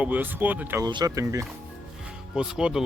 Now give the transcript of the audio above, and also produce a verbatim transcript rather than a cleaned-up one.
Пробує сходить, але вже тим бі посходило.